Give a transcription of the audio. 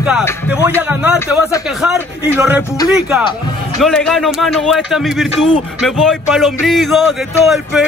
Te voy a ganar, te vas a quejar y lo republica. No le gano, mano, esta es mi virtud. Me voy pa'l ombligo de todo el Perú.